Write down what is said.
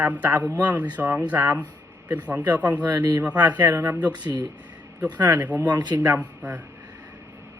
ตามตาผมมองที่2-3เป็นของเจ้าก้องธรณีมาพลาดแค่นะครับยก4ยก5เนี่ยผมมองชิงดำ